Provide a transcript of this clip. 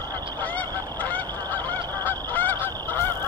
(no speech)